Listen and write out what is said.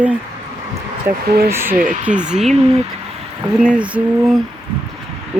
Також кизильник внизу.